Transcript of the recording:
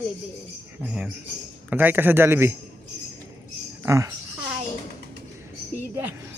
Ayan. Mag-hi ka sa Jollibee. Ah. Hi. Bida.